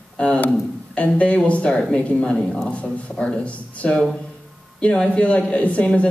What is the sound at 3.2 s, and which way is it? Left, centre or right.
Speech, left.